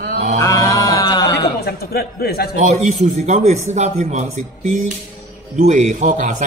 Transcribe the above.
啊，你阁无相 chocolate，你会使揣。哦，意思是讲你四大天王是比你的好家。